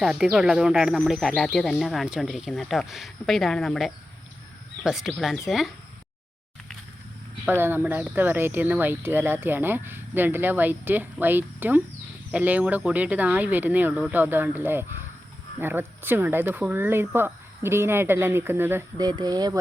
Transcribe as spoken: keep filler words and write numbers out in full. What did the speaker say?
അധികം ഉള്ളത് കൊണ്ടാണ് നമ്മൾ ഈ കലാത്തിയ തന്നെ കാണിച്ചുകൊണ്ടിരിക്കുന്നത് കേട്ടോ. അപ്പോൾ ഇതാണ് നമ്മുടെ ഫസ്റ്റ് പ്ലാന്റ്സ്. അപ്പോൾ അതാ നമ്മുടെ അടുത്ത വെറൈറ്റി എന്ന് വൈറ്റ് കലാത്തിയാണ്. ഇത് കണ്ടില്ലേ, വൈറ്റ് വൈറ്റും എല്ലാം കൂടെ കൂടിയിട്ട് ഇതായി വരുന്നേ ഉള്ളൂ കേട്ടോ. അതുകൊണ്ടല്ലേ നിറച്ചും കണ്ടോ, ഇത് ഫുള്ള് ഇപ്പോൾ ഗ്രീനായിട്ടല്ലേ നിൽക്കുന്നത്. ഇത് ഇതേപോലെ.